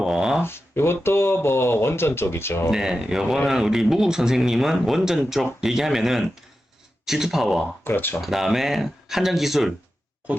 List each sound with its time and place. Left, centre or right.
0.0 s a sound: centre
0.4 s speech: left
2.6 s speech: centre
7.9 s speech: left
8.2 s speech: centre
10.3 s grunt: right